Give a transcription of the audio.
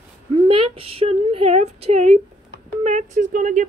Max shouldn't have tape. Max is gonna get